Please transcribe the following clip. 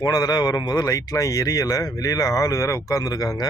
போன தடவை வரும்போது லைட்லாம் எரியலை, வெளியில் ஆள் வேறு உட்காந்துருக்காங்க.